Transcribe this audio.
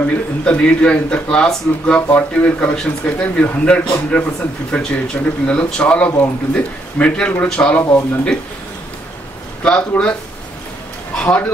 మీరు ఎంత నీట్గా, ఎంత క్లాస్ లుక్గా party wear collections అయితే మీరు 100 to 100% prefer చేయొచ్చు అండి. పిల్లలు చాలా బాగుంటుంది. మెటీరియల్ కూడా చాలా బాగుందండి. క్లాత్ కూడా హార్డ్గా.